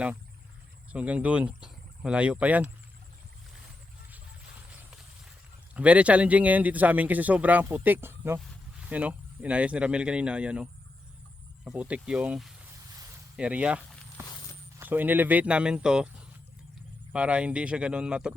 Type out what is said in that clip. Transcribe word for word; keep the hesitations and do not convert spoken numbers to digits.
Lang. So hanggang dun, malayo pa yan. Very challenging ngayon dito sa amin kasi sobrang putik, no? Yan oh, inayos ni Ramil kanina, yan oh. Maputik yung area. So inelevate namin to para hindi siya ganun.